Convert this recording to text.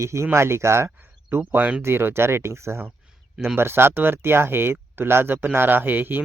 ही मालिका 2.0च्या रेटिंगसह. नंबर 7वरती आहे तुला जपणार आहे ही.